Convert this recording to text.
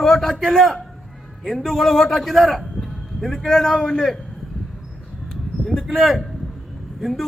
Vote ಹಾಕಿಲ್ಲ, ಹಿಂದೂಗಳು vote ಹಾಕಿದಾರ. ಹಿಂದಕ್ಕೆ ನಾವು ಇಲ್ಲಿ ಹಿಂದಕ್ಲೆ ಹಿಂದೂ.